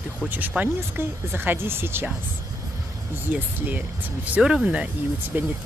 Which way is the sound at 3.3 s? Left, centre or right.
Right.